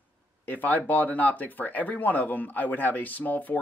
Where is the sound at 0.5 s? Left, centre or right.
Left.